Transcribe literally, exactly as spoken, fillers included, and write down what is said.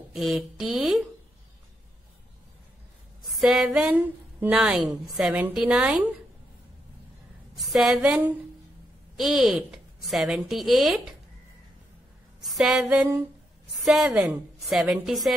eighty, seven nine seventy-nine, seven eight seventy-eight, seven seven seventy-seven.